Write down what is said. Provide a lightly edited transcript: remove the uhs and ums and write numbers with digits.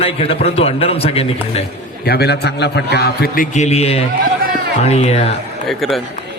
नाही खेळलं, परंतु अंडरआर्म सगळ्यांनी खेळलंय. यावेळेला चांगला फटका, फिल्डिंग केली आहे आणि एक रन.